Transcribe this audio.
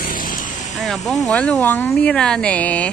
Aiga bong wa luwang mira ne.